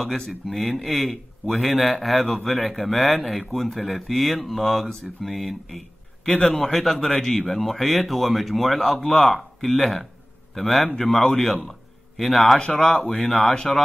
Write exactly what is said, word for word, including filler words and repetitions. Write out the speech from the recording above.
ناقص اتنين A، وهنا هذا الضلع كمان هيكون ثلاثين ناقص اتنين A. كده المحيط أقدر أجيبه، المحيط هو مجموع الاضلاع كلها. تمام، جمعوا لي يلا، هنا عشرة وهنا عشرة.